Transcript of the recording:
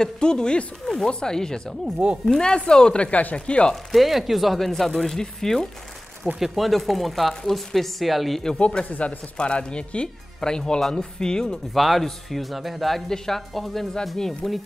Tudo isso? Não vou sair, Gesiel, não vou. Nessa outra caixa aqui, ó, tem aqui os organizadores de fio, porque quando eu for montar os PC ali, eu vou precisar dessas paradinhas aqui para enrolar no fio, vários fios na verdade, deixar organizadinho, bonitinho.